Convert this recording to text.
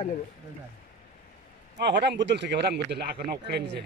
Hodang budul thuke, hodang budul, ako nok klen je.